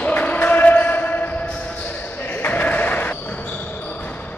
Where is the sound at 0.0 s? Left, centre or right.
Left.